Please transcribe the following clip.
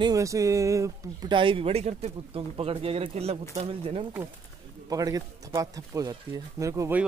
नहीं वैसे पिटाई भी बड़ी करते कुत्तों की पकड़ के, अगर अकेला कुत्ता मिल जाए ना उनको पकड़ के थपा थप हो जाती है। मेरे को वही।